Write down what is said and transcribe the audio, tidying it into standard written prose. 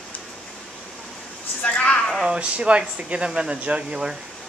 She's like, ah! Oh, she likes to get him in the jugular.